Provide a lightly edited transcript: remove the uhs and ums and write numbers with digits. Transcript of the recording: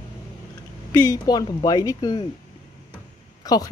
2008នេះគឺខុស។